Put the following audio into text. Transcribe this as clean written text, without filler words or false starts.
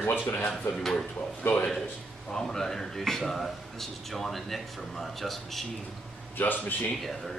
What's going to happen February 12th? Go ahead, Jason. Well, I'm going to introduce, this is John and Nick from Just Machine. Just Machine? Yeah, they're